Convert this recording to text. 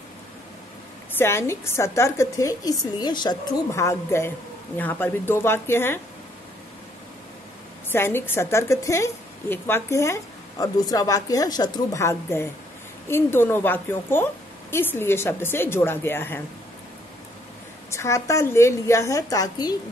सैनिक सतर्क थे इसलिए शत्रु भाग गए। यहाँ पर भी दो वाक्य हैं। सैनिक सतर्क थे एक वाक्य है और दूसरा वाक्य है शत्रु भाग गए। इन दोनों वाक्यों को इसलिए शब्द से जोड़ा गया है। छाता ले लिया है ताकि